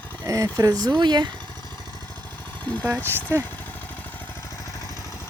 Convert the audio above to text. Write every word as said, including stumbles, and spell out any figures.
Фрезує. Бачите.